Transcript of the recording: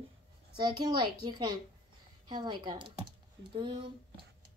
So it can like, you can have like a boom.